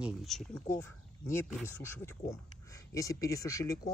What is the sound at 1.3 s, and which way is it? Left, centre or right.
Speech, centre.